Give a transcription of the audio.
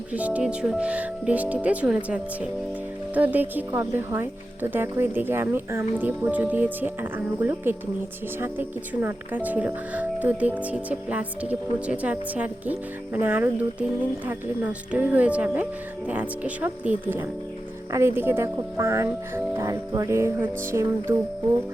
বৃষ্টিতে ঝরে যাচ্ছে। তো দেখি কবে হয়। তো দেখো এদিকে আমি আম দিয়ে পুজো দিয়েছি আর আমগুলো কেটে নিয়েছি, সাথে কিছু নটকা ছিল। তো দেখছি যে প্লাস্টিকে পচে যাচ্ছে আর কি, মানে আরও 2-3 দিন থাকলে নষ্টই হয়ে যাবে, তাই আজকে সব দিয়ে দিলাম। আর এদিকে দেখো পান, তারপরে হচ্ছে দুব্বো।